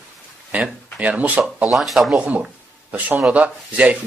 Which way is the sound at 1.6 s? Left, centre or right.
Centre.